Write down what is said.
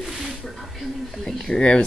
I was